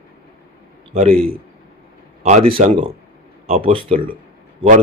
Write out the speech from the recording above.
మరి ఆది సంఘం అపోస్తలులు వారు.